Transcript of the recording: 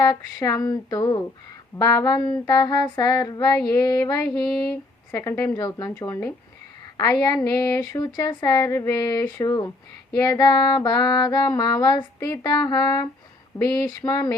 రక్షంతు భవంతః సర్వ ఏవ హి. Second time చదువుతున్నాను చూడండి. అయనేషు చ సర్వేషు యదా భాగమవస్థితః భీష్మ.